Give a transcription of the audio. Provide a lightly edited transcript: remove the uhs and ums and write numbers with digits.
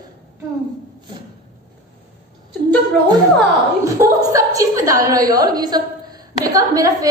चुप रहो ना, वो सब चीज पे डाल रहे हो यार, ये सब मेकअप मेरा।